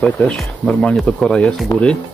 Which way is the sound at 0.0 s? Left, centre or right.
Centre.